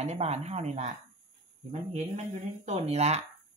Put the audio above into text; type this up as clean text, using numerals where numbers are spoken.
ในบ้านเฮานี่ล่ะ ที่มันเห็นมันอยู่ในต้นนี่ล่ะ